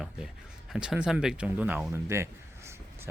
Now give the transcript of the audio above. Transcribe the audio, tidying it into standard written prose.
네, 한 1300 정도 나오는데.